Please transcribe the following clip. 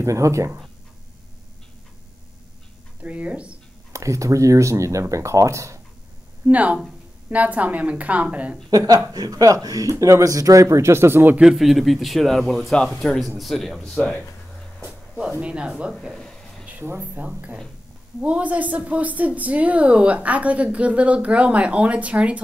Been hooking? 3 years? Okay, 3 years and you'd never been caught? No. Now tell me I'm incompetent. Well, you know, Mrs. Draper, it just doesn't look good for you to beat the shit out of one of the top attorneys in the city, I'm just saying. Well, it may not look good. It sure felt good. What was I supposed to do? Act like a good little girl my own attorney told